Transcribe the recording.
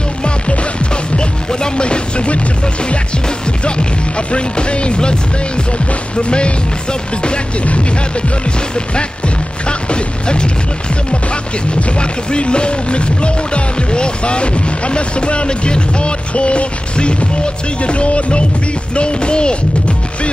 My Beretta buck. When I'ma hit you with your first reaction is to duck. I bring pain, blood stains on what remains of his jacket. He had the gun, he should have packed it, cocked it, extra clips in my pocket so I can reload and explode on you. I mess around and get hardcore. C4 to your door, no beef, no more.